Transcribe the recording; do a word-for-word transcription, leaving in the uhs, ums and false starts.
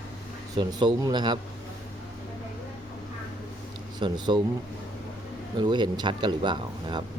ส่วนซุ้มนะครับ ส่วนซุ้ม ไม่รู้เห็นชัดกันหรือเปล่านะครับ